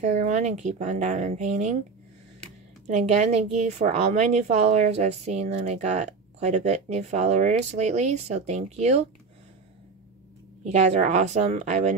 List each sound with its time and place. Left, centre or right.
0.0 s a woman's voice: right
2.9 s a woman's voice: right
10.6 s a woman's voice: right